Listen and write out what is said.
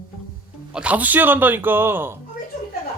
아, 5시에 간다니까. 왜 좀 이따가?